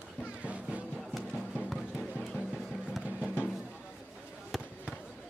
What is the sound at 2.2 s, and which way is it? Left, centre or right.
Music, centre.